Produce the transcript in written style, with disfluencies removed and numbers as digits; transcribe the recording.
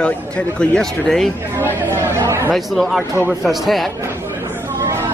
Technically yesterday. Nice little Oktoberfest hat.